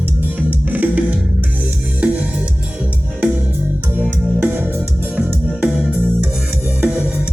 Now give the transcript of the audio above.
(no speech)